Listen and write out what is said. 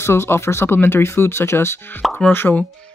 Offer supplementary food such as commercial.